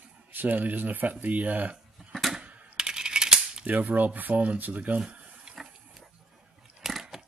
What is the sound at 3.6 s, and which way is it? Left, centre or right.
Speech, right.